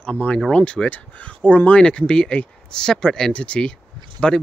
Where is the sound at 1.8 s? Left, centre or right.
Left.